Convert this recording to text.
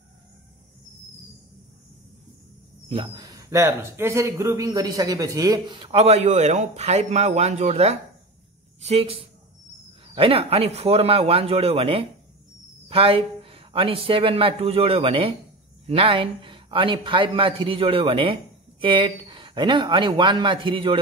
ल ल हेर्नुहोस्, यसरी ग्रुपिङ गरिसकेपछि अब यो हेरौँ, 5मा 1 जोड्दा 6 हैन, अनि 4मा 1 जोड्यो भने 5, अनि 7मा 2 जोड्यो भने 9, अनि 5मा 3 जोड्यो भने 8 हैन, अनि 1मा 3 जोड्यो।